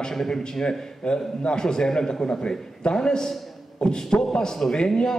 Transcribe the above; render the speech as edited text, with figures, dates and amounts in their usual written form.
Naše nepremičnine, našo zemljo in tako naprej. Danes odstopa Slovenija.